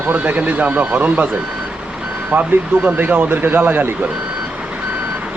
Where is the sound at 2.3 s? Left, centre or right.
Right.